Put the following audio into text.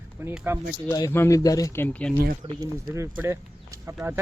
પણ એ કામ માટે જાય મામલતદારે, કેમ કે અહીંયા થોડીક એની જરૂર પડે. આપણે આધાર.